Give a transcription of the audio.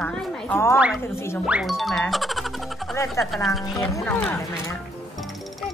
ไม่หมายถึง อ๋อหมายถึงสีชมพูใช่ไหม เขาเรียนจัดตารางเรียนให้น้องหน่อยได้ไหมอะ